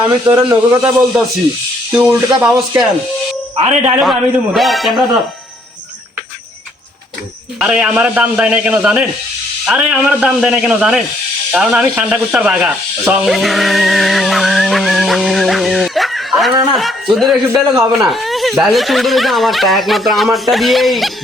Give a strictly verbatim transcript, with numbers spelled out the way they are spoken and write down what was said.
আমি তোর নৌকোর কথা বলতাছি, তুই উল্টোটা ভাবস কেন? আরে ডায়লগ আমি দেবো, ধর ক্যামেরা ধর। আরে আমার দাম দেয় না কেন জানেন? আরে আমার দাম দেয় না কেন জানেন? কারণ আমি ঠান্ডা কুত্তার বাঘা সং। আরে না না, তোদের এসব ডায়লগ হবে না। ডায়লগ শুনতে হয়েছে আমারটা, একমাত্র আমারটা দিয়েই।